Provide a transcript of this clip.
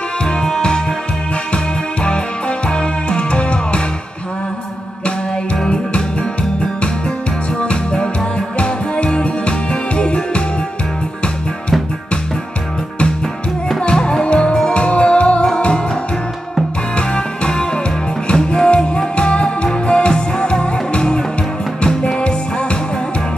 가까이 좀 더 가까이 되나요? 그대 향한 내 사랑이 내 사랑이.